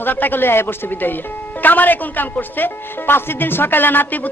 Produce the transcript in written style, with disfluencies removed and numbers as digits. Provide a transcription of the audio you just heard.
হাজার টাকা লইয়া আয়া পড়ছে বিদাইয়া। কামারে কোন কাম করছে? 5 দিন সকালে নাতি।